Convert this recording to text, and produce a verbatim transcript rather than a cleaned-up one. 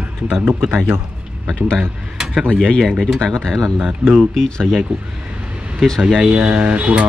Chúng ta đút cái tay vô và chúng ta rất là dễ dàng để chúng ta có thể là, là đưa cái sợi dây của cái sợi dây uh, curo.